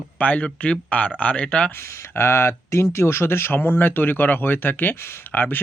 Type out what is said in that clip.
পাইলোট্রিপ আর এটা তিনটি ওষুধের সমন্বয় তৈরি করা হয়ে থাকে। আর বিশেষ